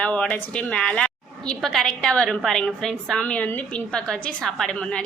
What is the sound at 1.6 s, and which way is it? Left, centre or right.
Speech, centre.